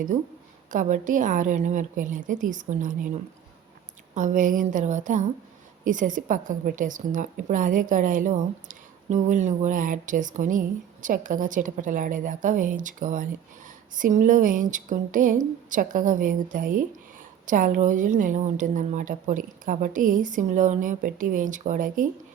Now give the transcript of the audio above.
కాబట్టి 6 ఎండుమిరపకాయలు అయితే తీసుకున్నాను నేను. అవి వేగిన తర్వాత తీసేసి పక్కకు పెట్టేసుకుందాం. ఇప్పుడు అదే కడాయిలో నువ్వులను కూడా యాడ్ చేసుకొని చక్కగా చిటపటలాడేదాకా వేయించుకోవాలి. సిమ్లో వేయించుకుంటే చక్కగా వేగుతాయి, చాలా రోజులు నిల్వ ఉంటుందన్నమాట పొడి. కాబట్టి సిమ్లోనే పెట్టి వేయించుకోవడానికి.